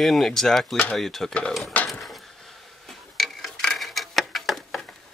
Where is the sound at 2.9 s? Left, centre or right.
Centre.